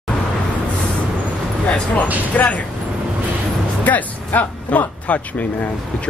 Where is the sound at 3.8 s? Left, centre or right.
Left.